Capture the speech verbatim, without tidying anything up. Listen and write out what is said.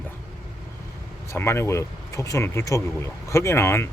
삼 반이고요. 촉수는 두 촉이고요. 크기는.